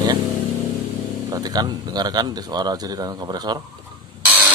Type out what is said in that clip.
Ya. Perhatikan, dengarkan suara jeritan kompresor.